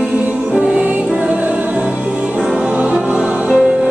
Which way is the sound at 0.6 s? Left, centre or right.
Right.